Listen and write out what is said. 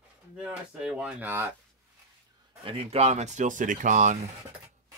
And dare I say, why not? And he got them at Steel City Con.